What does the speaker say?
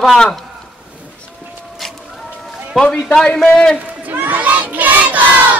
Powitajmy! Maleńkiego!